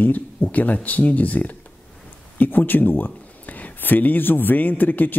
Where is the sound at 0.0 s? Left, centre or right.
Left.